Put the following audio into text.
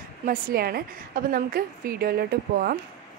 മസ്ലിയാണ്. അപ്പോൾ നമുക്ക് വീഡിയോയിലോട്ട് പോവാം.